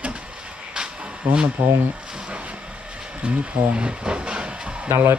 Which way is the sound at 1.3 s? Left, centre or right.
Right.